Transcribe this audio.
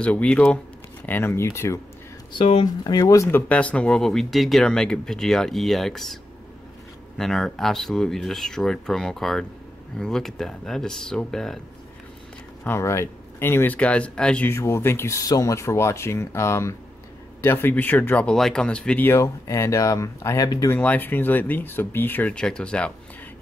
A Weedle and a Mewtwo. So, I mean, it wasn't the best in the world, but we did get our Mega Pidgeot EX. And then our absolutely destroyed promo card. I mean, look at that. That is so bad. Alright. Anyways, guys, as usual, thank you so much for watching. Definitely be sure to drop a like on this video. And I have been doing live streams lately, so be sure to check those out.